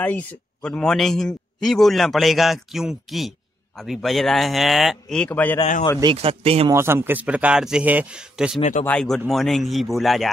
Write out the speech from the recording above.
Guys good morning ही बोलना पड़ेगा क्योंकि अभी बज रहे हैं 1 बज रहे हैं और देख सकते हैं मौसम किस प्रकार से है, तो इसमें तो भाई गुड मॉर्निंग ही बोला जाए।